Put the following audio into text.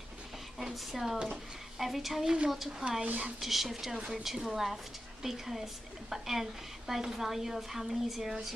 And so every time you multiply, you have to shift over to the left because, and by the value of how many zeros.